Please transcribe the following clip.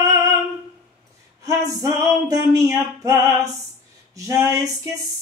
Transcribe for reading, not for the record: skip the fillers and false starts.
Razão da minha paz, já esqueci.